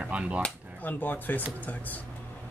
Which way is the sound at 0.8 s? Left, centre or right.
Left.